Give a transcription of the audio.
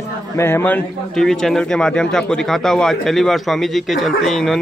मैं Hemant TV channel के माध्यम से आपको दिखाता हुआ आज पहली बार स्वामी जी के चलते इन्होंने।